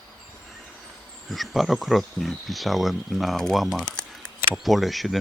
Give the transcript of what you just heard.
Już parokrotnie pisałem na łamach Opole.